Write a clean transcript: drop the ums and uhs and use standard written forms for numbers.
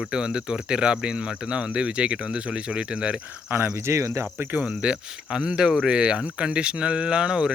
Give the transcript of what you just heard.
விட்டு வந்து துரத்திடுறா அப்படின்னு மட்டும்தான் வந்து விஜய் கிட்ட வந்து சொல்லிட்டு இருந்தார். ஆனால் விஜய் வந்து அப்போக்கும் வந்து அந்த ஒரு அன்கண்டிஷ்னலான ஒரு